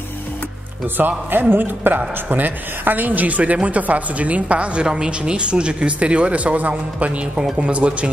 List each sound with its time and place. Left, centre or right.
0.9 s a man's voice: right